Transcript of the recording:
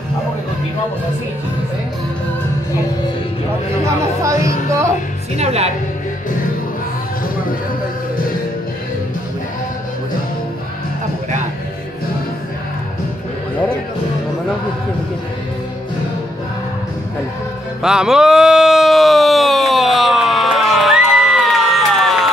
Vamos que continuamos así, chicos, ¿eh? Bien. Vamos a bingo. Sin hablar. Estamos grandes. ¿Y ahora? Vámonos, bien, bien. ¡Vamos!